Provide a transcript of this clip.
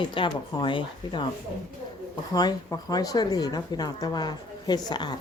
นี่จ้าบักหอยพี่น้อง บักหอย บักหอยเชอรี่เนาะพี่น้อง แต่ว่าเฮ็ดสะอาด